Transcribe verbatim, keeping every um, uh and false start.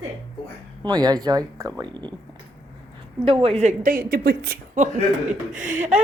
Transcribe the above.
Моя зайка моя. Давай, зайка, дай я тебе цьому.